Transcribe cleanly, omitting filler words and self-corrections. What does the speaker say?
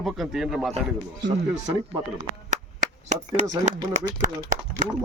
ಬೇಕಂತ ಏನಾರ ಮಾತಾಡಿದ್ರು ಸತ್ಯದ ಸಮೀಪ ಮಾತಾಡ್ಬೇಕು. ಸತ್ಯದ ಸಮೀಪವನ್ನು ಬಿಟ್ಟು ದೂರ.